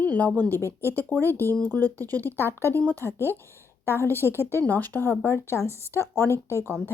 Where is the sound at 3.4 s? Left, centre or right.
Left.